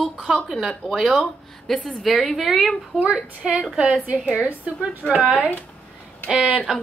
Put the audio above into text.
Coconut oil. This is very, very important because your hair is super dry. And I'm